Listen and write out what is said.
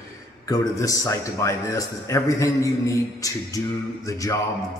Go to this site to buy this. There's everything you need to do the job.